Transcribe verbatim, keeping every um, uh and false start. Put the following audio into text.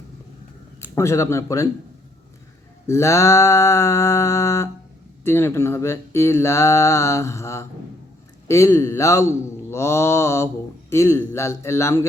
আমার সাথে আপনারা পড়েন। লা, তিন আলিফ টান হবে, ইলাহা ইল্লাল্লাহু, ইল্লাল, লামকে।